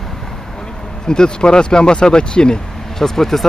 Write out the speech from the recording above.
Sunteți supărați pe ambasada Chinei și ați protestat.